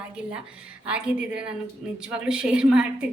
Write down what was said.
ಆಗಿಲ್ಲ. ಆಗಿದ್ದಿದ್ರೆ ನಾನು ನಿಜವಾಗ್ಲೂ ಶೇರ್ ಮಾಡ್ತಿದ್ದೆ.